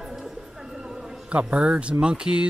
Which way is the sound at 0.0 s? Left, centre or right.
Centre.